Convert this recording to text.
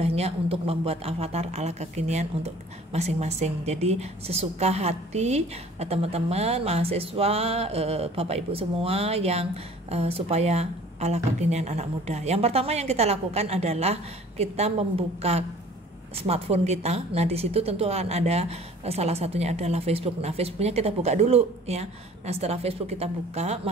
Mudahnya untuk membuat avatar ala kekinian untuk masing-masing. Jadi sesuka hati teman-teman mahasiswa, Bapak Ibu semua yang supaya ala kekinian anak muda. Yang pertama yang kita lakukan adalah kita membuka smartphone kita. Nah, di situ tentu akan ada salah satunya adalah Facebook. Nah, Facebooknya kita buka dulu ya. Nah, setelah Facebook kita buka,